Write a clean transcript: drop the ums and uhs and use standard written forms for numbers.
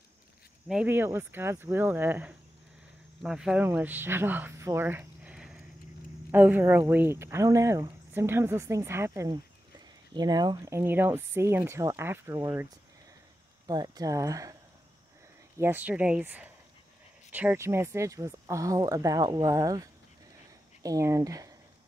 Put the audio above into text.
Maybe it was God's will that my phone was shut off for over a week. I don't know. Sometimes those things happen, you know, and you don't see until afterwards. But yesterday's church message was all about love and